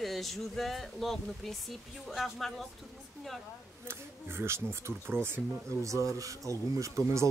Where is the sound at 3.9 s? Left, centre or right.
Right.